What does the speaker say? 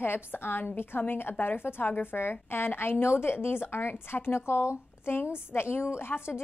Tips on becoming a better photographer. And I know that these aren't technical things that you have to do.